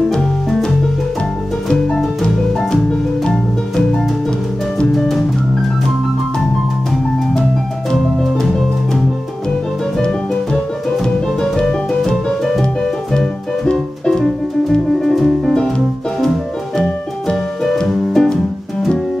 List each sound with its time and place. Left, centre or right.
2.7 s music: centre
4.9 s music: centre
7.9 s music: centre
9.9 s music: centre
17.6 s music: centre